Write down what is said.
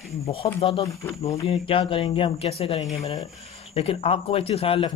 बहुत ज़्यादा लोग हैं, क्या करेंगे हम, कैसे करेंगे मैंने, लेकिन आपको एक चीज़ ख्याल रखना।